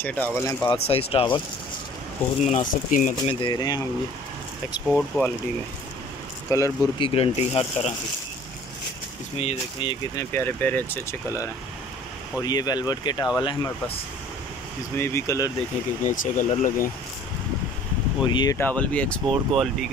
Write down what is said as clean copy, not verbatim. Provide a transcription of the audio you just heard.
अच्छे टावल हैं, bath size towel बहुत मुनासिब कीमत में दे रहे हैं हम ये, एक्सपोर्ट क्वालिटी में, कलर बुर की गारंटी हर तरह की। इसमें ये देखें, ये कितने प्यारे प्यारे अच्छे अच्छे कलर हैं। और ये वेलवेट के टावल हैं हमारे पास, इसमें भी कलर देखें कितने अच्छे कलर लगे हैं। और ये टावल भी एक्सपोर्ट क्वालिटी।